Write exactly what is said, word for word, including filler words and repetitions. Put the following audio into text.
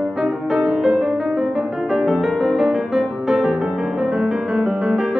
(no speech)